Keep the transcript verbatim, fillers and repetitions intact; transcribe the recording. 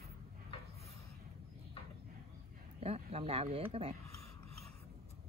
Đó, lòng đào vậy đó các bạn.